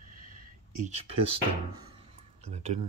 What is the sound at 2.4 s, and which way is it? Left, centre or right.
Speech, centre.